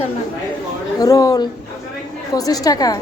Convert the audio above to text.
Role 25 টাকা।